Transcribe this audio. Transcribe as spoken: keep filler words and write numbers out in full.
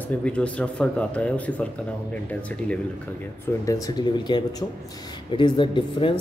में भी जो इस तरह फ़र्क आता है, उसी फ़र्क का नाम हमने इंटेंसिटी लेवल रखा गया। So intensity level क्या है बच्चों? It is the difference।